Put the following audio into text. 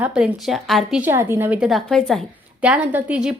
10पर्यंतच्या आरतीच्या आधी नैवेद्य दाखवायचा आहे. त्यानंतर ती जी